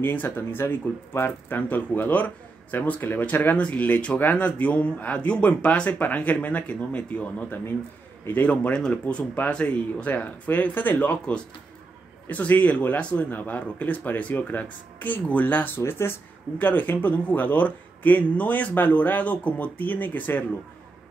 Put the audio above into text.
Satanizar y culpar tanto al jugador. Sabemos que le va a echar ganas y le echó ganas, dio un buen pase para Ángel Mena que no metió, ¿no? También Jairo Moreno le puso un pase y, o sea, fue de locos. Eso sí, el golazo de Navarro, ¿qué les pareció, cracks? ¡Qué golazo! Este es un claro ejemplo de un jugador que no es valorado como tiene que serlo.